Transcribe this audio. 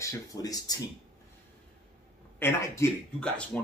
For this team. And I get it. You guys want